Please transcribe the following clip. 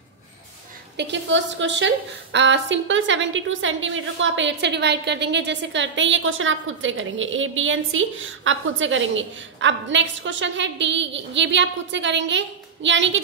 देखिए first question, simple 72 centimetre को आप 8 से डिवाइड कर देंगे जैसे करते हैं। ये क्वेश्चन आप खुद से करेंगे, A B and सी आप खुद से करेंगे। अब नेक्स्ट क्वेश्चन है डी, ये भी आप खुद से करेंगे, यानी कि।